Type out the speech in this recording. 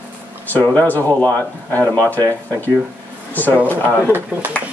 So that was a whole lot. I had a mate, thank you. So.